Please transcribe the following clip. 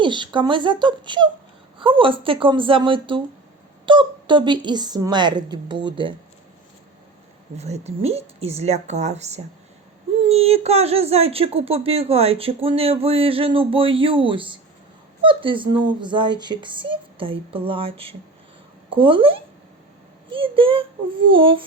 Ніжками затопчу, хвостиком замету. Тут тобі і смерть буде. Ведмідь і злякався. Ні, каже зайчику побігайчику, не вижену, боюсь. От і знов зайчик сів та й плаче. Коли йде вовк.